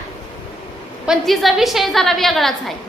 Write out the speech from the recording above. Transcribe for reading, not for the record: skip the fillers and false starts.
पण तिचा विषय जरा वेगळाच आहे.